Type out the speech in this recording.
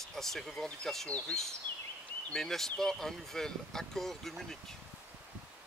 À ces revendications russes, mais n'est-ce pas un nouvel accord de Munich?